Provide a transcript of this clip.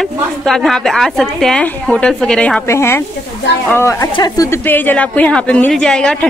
तो आप यहाँ पे आ सकते हैं, होटल्स वगैरह यहाँ पे हैं और अच्छा शुद्ध पेयजल आपको यहाँ पे मिल जाएगा।